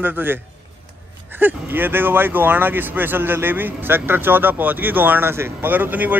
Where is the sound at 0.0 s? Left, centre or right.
Right.